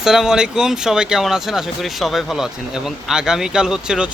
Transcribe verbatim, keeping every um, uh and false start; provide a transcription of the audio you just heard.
আসসালামু আলাইকুম, সবাই কেমন আছেন? আশা করি সবাই ভালো আছেন। এবং আগামীকাল হচ্ছে রোজ।